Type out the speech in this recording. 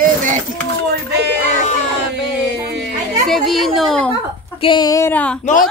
Uy, Bessie. Se vino. ¿Qué era? No.